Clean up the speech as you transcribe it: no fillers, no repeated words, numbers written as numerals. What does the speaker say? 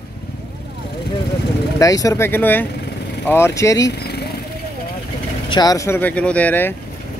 250 रुपये किलो है। और चेरी 400 रुपये किलो दे रहे हैं।